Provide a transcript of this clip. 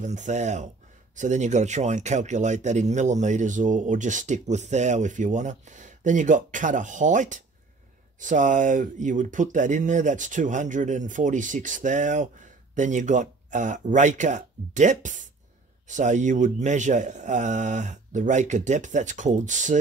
Thou. So then you've got to try and calculate that in millimeters or just stick with thou if you want to. Then you've got cutter height. So you would put that in there. That's 246 thou. Then you've got raker depth. So you would measure the raker depth. That's called C.